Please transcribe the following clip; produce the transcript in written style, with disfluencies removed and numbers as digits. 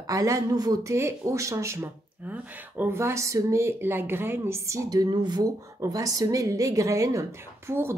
À la nouveauté, au changement. Hein. On va semer la graine ici de nouveau, on va semer les graines pour